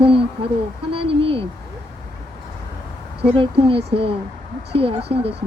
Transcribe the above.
바로 하나님이 저를 통해서 치유하신 것입니다.